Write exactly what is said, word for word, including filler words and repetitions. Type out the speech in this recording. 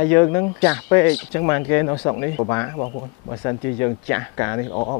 យើងនឹងចាស់ពេកអញ្ចឹងបានគេនៅស្រុកនេះពិបាកបងប្អូនបើសិនជាយើងចាស់ការនេះល្អ។